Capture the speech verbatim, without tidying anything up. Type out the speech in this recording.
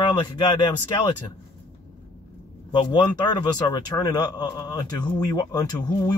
Around like a goddamn skeleton. But one third of us are returning uh, uh, unto who we unto who we.